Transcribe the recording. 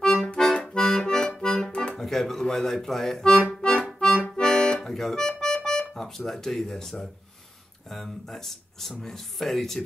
Okay, but the way they play it, they go up to that D there, so that's something that's fairly typical.